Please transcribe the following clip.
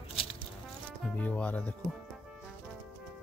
अभी वो आ रहा है, देखो।